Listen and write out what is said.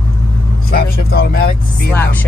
Slap shift automatic. Slap shift.